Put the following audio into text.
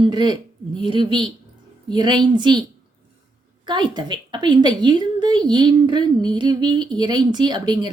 இன்று, நிறுவி, இறைஞ்சி, காய்த்தவை. அப்போ இந்த இருந்து, ஈன்று, நிறுவி, இறைஞ்சி அப்படிங்கிறது.